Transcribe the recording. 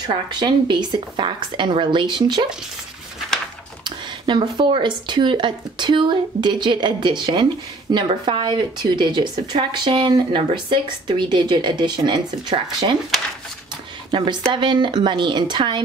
Subtraction, basic facts and relationships. Number 4 is two-digit addition. Number 5, two-digit subtraction. Number 6, three-digit addition and subtraction. Number 7, money and time.